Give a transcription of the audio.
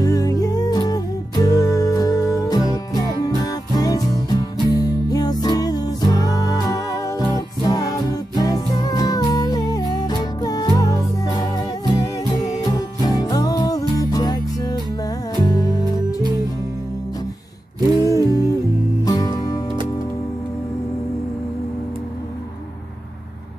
You look at my face, you'll see the smile looks out of place. A little bit closer, all the tracks of my tears.